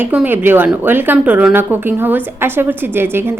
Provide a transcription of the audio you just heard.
আলাইকুম everyone, welcome to Rona cooking house. আশা করছি যে যেখান